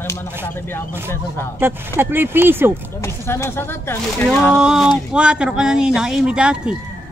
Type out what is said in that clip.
Naman nakita binabantay sa 3 piso. Isa sana sa Yung 4 kanina, imi dati.